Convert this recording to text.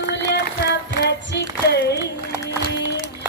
फुल्या चाफ्याची कळी.